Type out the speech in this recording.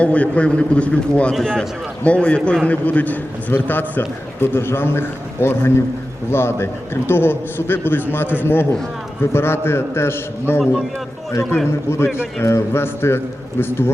Мову, якою вони будуть спілкуватися, мову, якою вони будуть звертатися до державних органів влади. Крім того, суди будуть мати змогу вибирати теж мову, якою вони будуть вести листування.